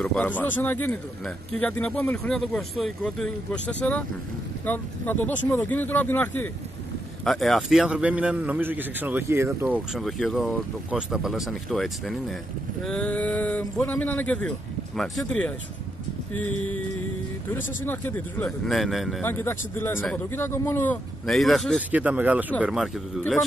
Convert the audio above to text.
Να τους δώσει ένα κίνητρο. Ναι. Και για την επόμενη χρονιά, το 2024, να το δώσουμε το κίνητρο από την αρχή. Αυτοί οι άνθρωποι έμειναν νομίζω και σε ξενοδοχεία. Είδα το ξενοδοχείο εδώ, το Κώστα Παλάς ανοιχτό, έτσι δεν είναι; Μπορεί να μείνανε και δύο. Μάλιστα. Και τρία ίσως. Οι τουρίστες είναι αρκετοί, τους βλέπετε. Ναι. Αν κοιτάξετε δηλαδή Σαββατοκύριακο, μόνο. Ναι, είδα χθες και τα μεγάλα σούπερ μάρκετ ότι δουλέψαν.